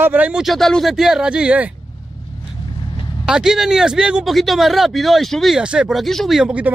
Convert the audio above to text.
Pero hay mucho talud de tierra allí, ¿eh? Aquí venías bien un poquito más rápido y subías, ¿eh? Por aquí subía un poquito.